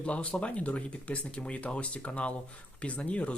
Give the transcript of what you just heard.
Благословені, дорогі підписники мої та гості каналу, в пізнанні.